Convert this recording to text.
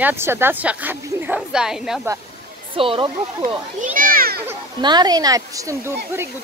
Ятша дастша қабинам Зайнаба. Соро буку. Нарен ай пиштим дурпури.